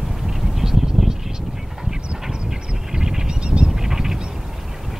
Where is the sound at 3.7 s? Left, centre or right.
Centre.